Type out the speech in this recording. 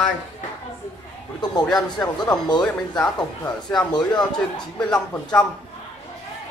Với tông màu đen, xe còn rất là mới, em đánh giá tổng thể xe mới trên 95%.